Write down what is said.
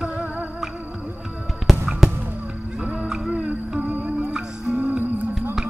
Everything.